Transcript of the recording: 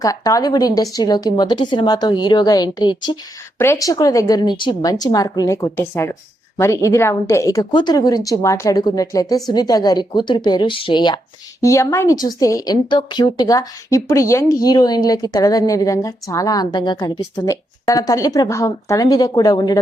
టాలీవుడ్ ఇండస్ట్రీలోకి మొదటి సినిమాతో హీరోగా ఎంట్రీ ఇచ్చి ప్రేక్షకుల దగ్గర నుంచి మంచి మార్కులనే కొట్టేశాడు. మరి ఇదిలా ఉంటే ఇక కూతురు గురించి మాట్లాడుకున్నట్లయితే సునీత గారి కూతురు పేరు శ్రేయ. ఈ అమ్మాయిని చూస్తే ఎంతో క్యూట్ గా ఇప్పుడు యంగ్ హీరోయిన్లకి తలదన్నే విధంగా చాలా అందంగా కనిపిస్తుంది. తన తల్లి ప్రభావం తన మీద కూడా ఉండడం.